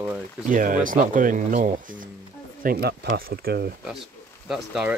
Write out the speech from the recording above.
Yeah, it's not going north. I think that path would go. That's direct.